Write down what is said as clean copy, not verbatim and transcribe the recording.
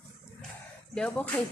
เดี๋ยวบ่เคย